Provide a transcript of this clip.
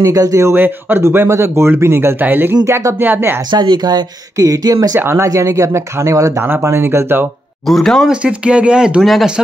निकलते हुए और दुबई में तो गोल्ड भी निकलता है। लेकिन क्या कभी आपने ऐसा देखा है कि एटीएम में से अनाज यानी कि अपने खाने वाला दाना पानी निकलता हो? गुड़गांव में स्थित किया गया है दुनिया का।